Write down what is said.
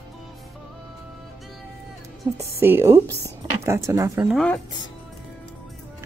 Let's see, oops, if that's enough or not.